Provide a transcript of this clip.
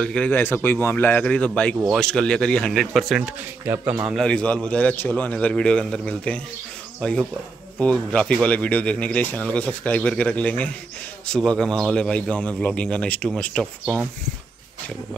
करेगा। ऐसा कोई मामला आया करिए तो बाइक वॉश कर लिया करिए, 100% ये आपका मामला रिजॉल्व हो जाएगा। चलो अनदर वीडियो के अंदर मिलते हैं। I hope आपको ग्राफिक वाले वीडियो देखने के लिए चैनल को सब्सक्राइब करके रख लेंगे। सुबह का माहौल है भाई, गाँव में व्लॉगिंग करना is too much tough काम। चलो।